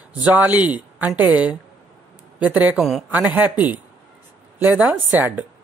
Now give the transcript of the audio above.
జాలీ అంటే వ్యతిరేకం అన్హ్యాపీ లేదా సాడ్.